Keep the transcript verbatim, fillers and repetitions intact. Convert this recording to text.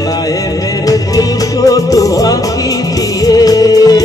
आए मेरे दिल को दुआ कीजिए।